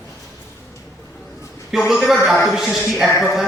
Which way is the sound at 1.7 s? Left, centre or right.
Centre.